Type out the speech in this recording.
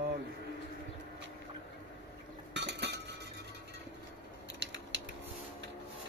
(no speech)